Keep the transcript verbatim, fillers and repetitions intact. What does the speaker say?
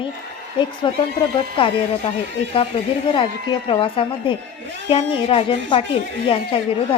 एक स्वतंत्र गट कार्यरत आहे. एका प्रदीर्घ राजकीय प्रवासामध्ये त्यांनी राजन पाटील यांच्या विरोधात.